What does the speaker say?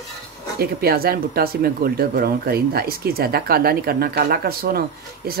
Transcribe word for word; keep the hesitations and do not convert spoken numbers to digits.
एक प्याजा बूटा सी मैं golden brown करींदा, इसकी ज़्यादा काला नहीं करना, काला करसो ना इस।